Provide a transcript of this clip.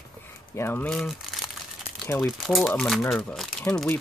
You know what I mean? Can we pull a Minerva? Can we